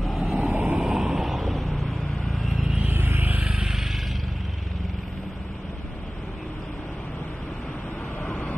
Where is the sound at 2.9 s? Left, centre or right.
Right.